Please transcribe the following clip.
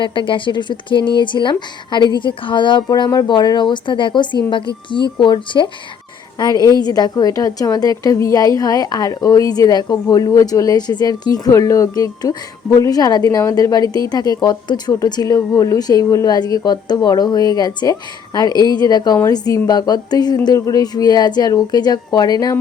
একটা গ্যাসের ওষুধ খেয়ে নিয়েছিলাম। আর এদিকে খাওয়া দাওয়ার পরে আমার বরের অবস্থা দেখো, সিম্বাকে কি করছে। আর এই যে দেখো, এটা হচ্ছে আমাদের একটা বিআই হয়। আর ওই যে দেখো ভলুও চলে এসেছে। আর কি করলো ওকে একটু, ভলু সারাদিন আমাদের বাড়িতেই থাকে, কত ছোট ছিল ভলু, সেই ভলু আজকে কত বড় হয়ে গেছে। আর এই যে দেখো আমার সিম্বা কত সুন্দর করে শুয়ে আছে, আর ওকে যা করে না।